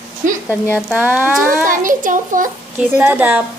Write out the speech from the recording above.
Ternyata Ceritanya copot. Kita dapat.